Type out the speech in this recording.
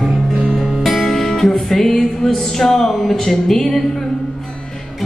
Your faith was strong, but you needed proof.